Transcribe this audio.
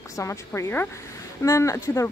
So much prettier. And then to the